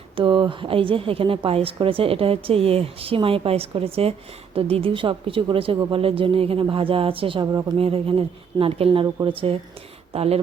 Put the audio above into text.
তো এই যে এখানে পায়েস করেছে, এটা হচ্ছে সিমাই পায়েস করেছে। তো দিদিও সব কিছু করেছে গোপালের জন্য। এখানে ভাজা আছে সব রকমের, এখানে নারকেল নাড়ু করেছে, তালের।